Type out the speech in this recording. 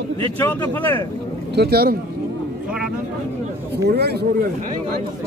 Necha oldi puli? 4,5. So'radingmi? So'raying, so'raying.